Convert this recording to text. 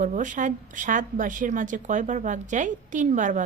করব। 7 22-এর মাঝে কয়বার ভাগ যায়? 3বার ভাগ।